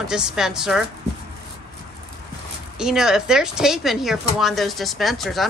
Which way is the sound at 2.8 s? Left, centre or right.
Centre.